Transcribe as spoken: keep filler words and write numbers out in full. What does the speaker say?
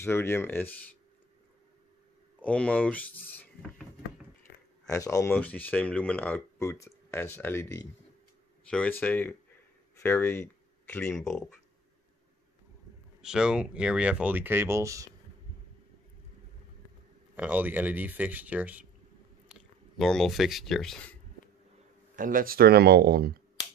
Sodium is almost has almost the same lumen output as L E D. So it's a very clean bulb. So here we have all the cables and all the L E D fixtures, normal fixtures. And let's turn them all on.